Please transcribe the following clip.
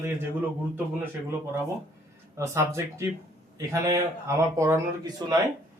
যেগুলো গুরুত্বপূর্ণ সেগুলো পড়াবো। সাবজেক্টিভ এখানে আমার পড়ানোর কিছু নাই।